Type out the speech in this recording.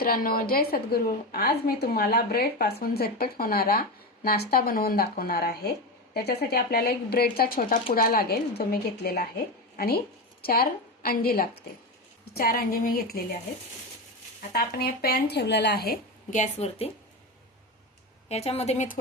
मित्रांनो, जय सद्गुरू. आज मी तुम्हाला ब्रेडपासून झटपट होणारा नाश्ता बनवून दाखवणार आहे. त्याच्यासाठी आपल्याला एक ब्रेडचा छोटा पुडा लागेल, जो मी घेतलेला आहे, आणि 4 अंडी लागते. 4 अंडी मी घेतलेले आहेत. आता आपण हे पॅन ठेवलेला आहे गॅसवरती. याच्यामध्ये मी